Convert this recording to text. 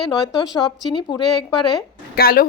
নয়তো সব চিনি পুড়ে একবারে কালো।